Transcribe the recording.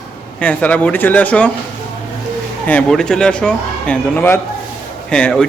হ্যাঁ সারা, বোর্ডে চলে আসো। হ্যাঁ, বোর্ডে চলে আসো। হ্যাঁ, ধন্যবাদ। হ্যাঁ, ওই।